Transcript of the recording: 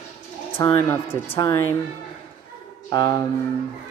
Time after time.